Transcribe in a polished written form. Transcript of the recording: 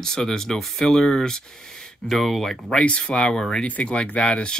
So there's no fillers, no like rice flour or anything like that. It's